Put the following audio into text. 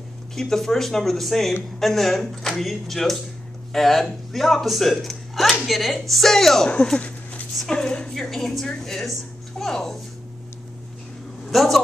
Keep the first number the same, and then we just add the opposite. I get it. Sayo! So your answer is 12. That's all.